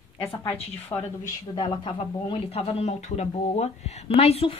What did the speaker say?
Essa parte de fora do vestido dela tava bom, ele tava numa altura boa, mas o